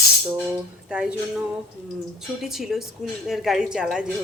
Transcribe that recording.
তো তাই জন্য ছুটি ছিল, স্কুলের গাড়ি চালায় যেহেতু।